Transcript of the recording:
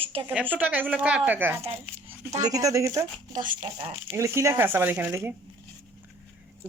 এত টাকা, এগুলো কার টাকা? দেখি তো, দেখি তো। 10 টাকা। এগুলো কি লেখা আছে আবার এখানে দেখি।